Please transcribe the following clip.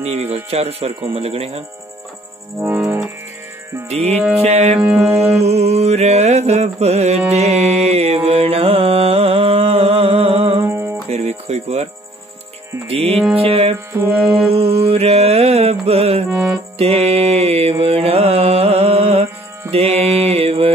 नीवीं कोल चारों स्वर कोमल लगने हैं। दीचै पूरब देवना। फिर वेखो एक बार। दीचै पूरब देवना देवना।